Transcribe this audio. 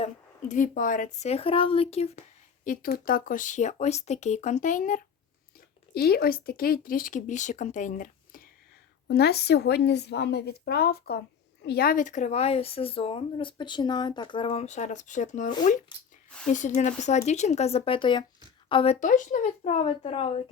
Дві пари цих равликів. І тут також є ось такий контейнер. І ось такий трішки більший контейнер. У нас сьогодні з вами відправка. Я відкриваю сезон, розпочинаю. Так, зараз вам ще раз пшикну уль. Мені сьогодні написала дівчинка, запитує, а ви точно відправите равлики?